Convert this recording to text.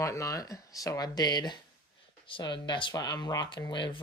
Whatnot. So I did. So that's what I'm rocking with.